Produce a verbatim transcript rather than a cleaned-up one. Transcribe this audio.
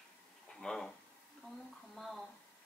고마워. 너무 고마워.